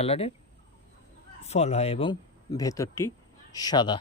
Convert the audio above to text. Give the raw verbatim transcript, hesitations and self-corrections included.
কালারের ফল হয় এবং ভেতরটি সাদা।